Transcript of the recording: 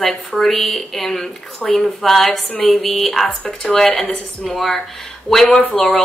Like fruity and clean vibes maybe aspect to it, and this is way more floral.